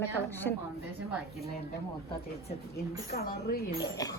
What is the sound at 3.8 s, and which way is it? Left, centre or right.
Speech, centre.